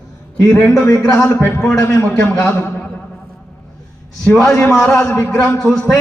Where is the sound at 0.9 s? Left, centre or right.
Left.